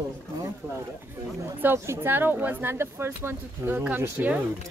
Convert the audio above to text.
So Pizarro was not the first one to come here.